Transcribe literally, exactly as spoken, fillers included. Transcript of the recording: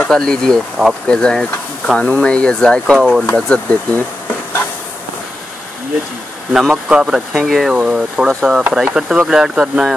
कर लीजिए, आपके खानों में ये जायका और लज्जत देती हैं। ये चीज़ नमक का आप रखेंगे और थोड़ा सा फ्राई करते वक्त ऐड करना है।